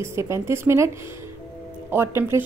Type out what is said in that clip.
से 35 मिनट और टेम्परेचर।